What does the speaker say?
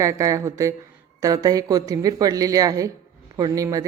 काय काय होते. तर आता हे कोथिंबीर पडलेली आहे फोडणीमध्ये.